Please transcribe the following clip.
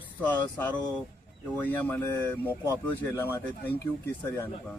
સારો એવો અહીંયા મને મોકો આપ્યો છે, એટલા માટે thank you કેસરિયાને પણ.